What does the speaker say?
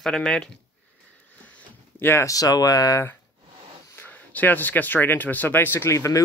That I made. Yeah, so yeah, I'll just get straight into it. So basically, the